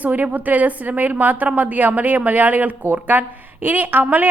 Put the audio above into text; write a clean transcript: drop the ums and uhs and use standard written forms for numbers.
സൂര്യപുത്രി എന്ന സിനിമയിൽ മാത്രം മതി അമലയെ മലയാളികൾക്ക് ഓർക്കാൻ. ഇനി അമല.